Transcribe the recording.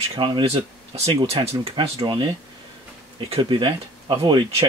Can't, I mean, there's a single tantalum capacitor on there. It could be that. I've already checked.